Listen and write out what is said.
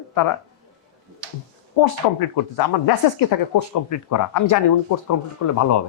তারা course complete করতেছে। আমার মেসেজ কি থাকে? কোর্স কমপ্লিট করা। আমি জানি উনি কোর্স কমপ্লিট করলে ভালো হবে।